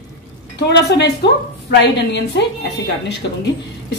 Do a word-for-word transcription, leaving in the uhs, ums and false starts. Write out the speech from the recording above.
थोड़ा सा मैं इसको फ्राइड अनियन से ऐसे गार्निश करूंगी।